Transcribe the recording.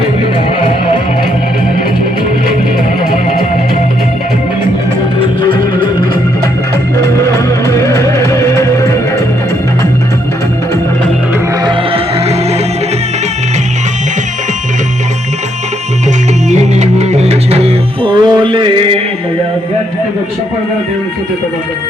నిన్ను విడిచి పోలేనయ్యా. గట్టిగా చప్పట్లు దేవుని స్తుతిద్దాం.